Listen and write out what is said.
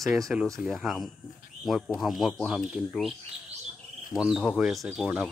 বিচাৰি আছে ল'ৰা ছোৱালী, আহা মই পঢ়াম, মই পঢ়াম, কিন্তু বন্ধ হৈ আছে কৰোণা।